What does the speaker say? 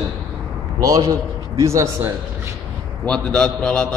Loja 17. Quantidade para lá tá.